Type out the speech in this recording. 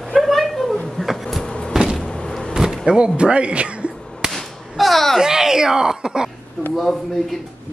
It won't break. Damn! The love making.